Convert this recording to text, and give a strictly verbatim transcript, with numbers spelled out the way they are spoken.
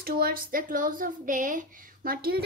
Towards the close of day, Matilda.